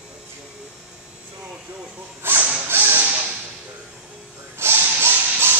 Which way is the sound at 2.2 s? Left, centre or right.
Right.